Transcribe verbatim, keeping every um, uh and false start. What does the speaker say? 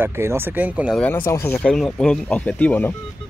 Para que no se queden con las ganas, vamos a sacar un, un objetivo, ¿no?